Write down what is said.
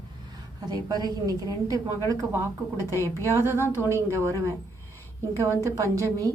அதே மாதிரி இன்றைக்கி 2 மகளுக்கு வாக்கு கொடுத்தேன். எப்பயாவது தான் தோணி இங்கே வருவேன். இங்கே வந்து பஞ்சமி.